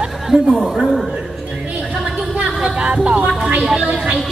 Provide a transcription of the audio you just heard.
ไม่บอกแล้ว นี่ถ้ามันยุ่งยากก็พูดทอดไข่ไปเลยไข่